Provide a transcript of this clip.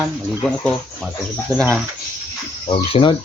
Maligo na ko, mato sa tindahan. Og sunod.